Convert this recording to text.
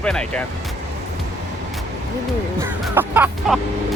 ไปไหนกัน ไม่รู้